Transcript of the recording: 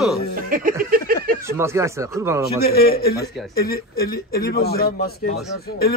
Şu maskeyi açsana. Kurban olayım Şimdi maske. Maske aç. Eli Maske çıkarsana.